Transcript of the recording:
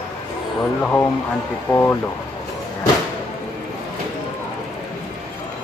Home Antipolo. Ayan.